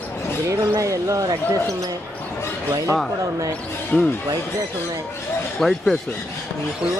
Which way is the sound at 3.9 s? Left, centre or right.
Left.